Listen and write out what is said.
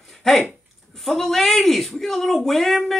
Hey, for the ladies, we got a little women.